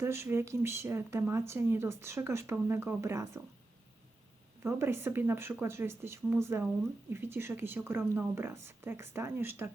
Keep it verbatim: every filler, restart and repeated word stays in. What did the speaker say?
Też w jakimś temacie nie dostrzegasz pełnego obrazu. Wyobraź sobie na przykład, że jesteś w muzeum i widzisz jakiś ogromny obraz. To jak staniesz tak